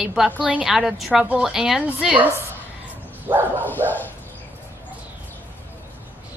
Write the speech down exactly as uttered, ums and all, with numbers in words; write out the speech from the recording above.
Buckling out of Trouble and Zeus.